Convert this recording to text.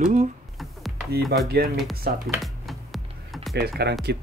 Di bagian mic 1. Oke, sekarang kita